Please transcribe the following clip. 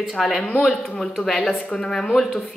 Speciale, è molto molto bella, secondo me molto figa.